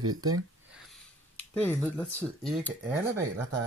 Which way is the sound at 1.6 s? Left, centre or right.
Centre.